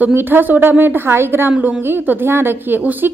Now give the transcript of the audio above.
तो मीठा सोडा मैं 2.5 ग्राम लूंगी, तो ध्यान रखिए उसी